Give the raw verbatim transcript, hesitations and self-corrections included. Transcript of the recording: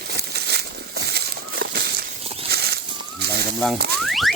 กำลังกำลัง